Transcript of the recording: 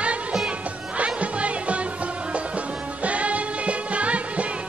عقلي عن منصور، خليت عقلي.